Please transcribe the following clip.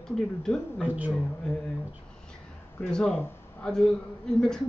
뿌리를 둔 외국어예요. 예, 예. 그렇죠. 그래서 아주.